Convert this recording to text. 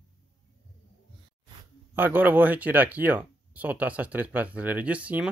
Agora eu vou retirar aqui, ó, soltar essas três prateleiras de cima.